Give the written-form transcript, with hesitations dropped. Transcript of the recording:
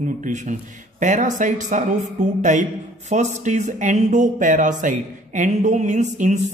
Nutrition. Parasites are of two types. First is endoparasite. Endo means inside.